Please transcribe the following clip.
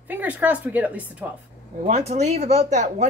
Fingers crossed we get at least a 12. We want to leave about that 1